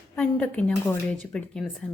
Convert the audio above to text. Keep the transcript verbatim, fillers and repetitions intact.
പണ്ടൊക്കെ ഞാൻ കോളേജിൽ പഠിക്കുന്ന സമയത്ത്.